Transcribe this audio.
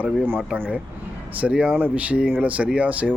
வரவே மாட்டாங்க. சரியான விஷயங்களை சரியாக.